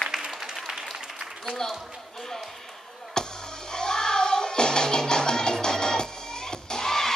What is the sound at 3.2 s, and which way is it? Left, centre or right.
Music, centre.